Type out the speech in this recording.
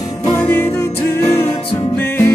What did I do to make